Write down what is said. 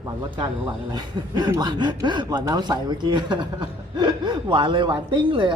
หวานวอดก้าหรือว่าหวานอะไร หวานหวานน้ำใสเมื่อกี้ หวานเลยหวานติ้งเลย